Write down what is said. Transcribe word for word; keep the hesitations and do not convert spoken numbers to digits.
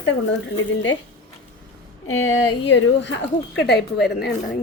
കൊണ്ടുവന്നിട്ടുണ്ട്. ഇതിന്റെ ഈ ഒരു ഹുക്ക് ടൈപ്പ് വരുന്നുണ്ട്.